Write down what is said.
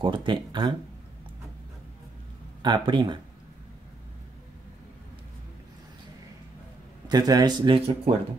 Corte A, A'. Entonces otra vez les recuerdo.